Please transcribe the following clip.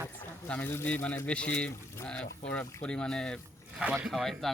তো আমি যদি মানে বেশি পরিমাণে খাবার খাওয়াই তো।